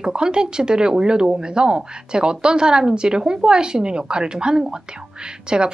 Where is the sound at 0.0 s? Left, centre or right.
Right.